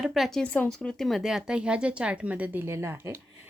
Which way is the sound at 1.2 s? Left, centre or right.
Centre.